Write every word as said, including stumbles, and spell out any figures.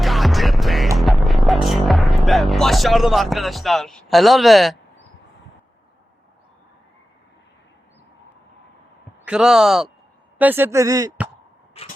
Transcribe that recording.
Ve başardım arkadaşlar. Helal be. Kral. Pes etmedi.